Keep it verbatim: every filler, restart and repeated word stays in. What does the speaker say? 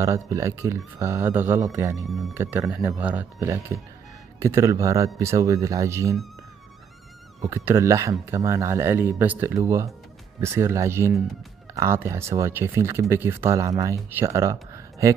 بالأكل، فهذا غلط، يعني إنه نكتر نحن بهارات بالأكل. كتر البهارات بيسود العجين، وكتر اللحم كمان على القلي بس تقلوها بصير العجين عاطي على السواد. شايفين الكبة كيف طالعة معي شقرة هيك.